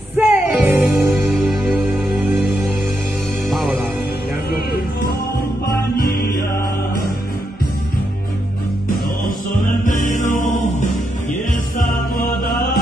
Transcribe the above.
Sì! Paola, mi hanno chiesto. Compagnia. Non so nemmeno chi è stato ad